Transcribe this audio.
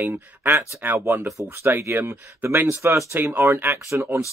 At our wonderful stadium. The men's first team are in action on